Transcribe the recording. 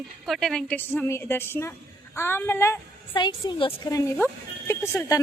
ಕೋಟೆ ವೆಂಕಟೇಶ್ವರ ಸ್ವಾಮಿ ದರ್ಶನ, ಆಮೇಲೆ ಸೈಟ್ ಸೀಯಿಂಗೋಸ್ಕರ ನೀವು ಟಿಪ್ಪು ಸುಲ್ತಾನ್.